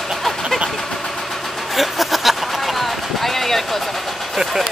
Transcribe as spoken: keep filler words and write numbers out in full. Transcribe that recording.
Oh my gosh. I'm gonna get a close up of them.